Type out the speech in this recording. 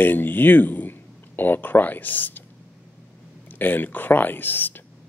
And you are Christ, and Christ